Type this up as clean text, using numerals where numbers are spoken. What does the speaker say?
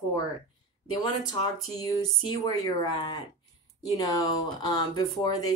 They want to talk to you, see where you're at, you know, before they